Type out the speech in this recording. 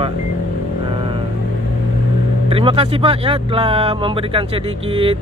Pak. Terima kasih Pak ya telah memberikan sedikit